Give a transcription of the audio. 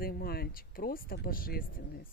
Мальчик, просто божественный.